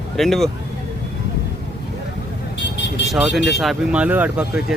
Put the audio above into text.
రెండు. ఇది south India shopping mall, అటు పక్క వచ్చేసి.